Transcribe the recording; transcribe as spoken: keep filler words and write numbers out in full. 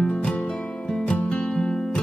(no speech)